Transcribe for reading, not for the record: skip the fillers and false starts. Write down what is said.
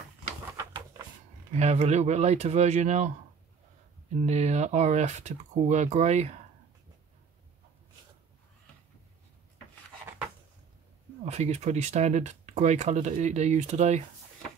We have a little bit later version now in the RF typical grey. I think it's pretty standard grey colour that they use today.